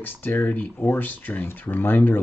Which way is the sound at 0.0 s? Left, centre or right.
Left.